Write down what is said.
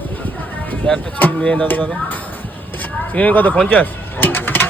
একটা চিকেন বিরিয়ানি দাও তো কাকা। চিকেন কত? 50।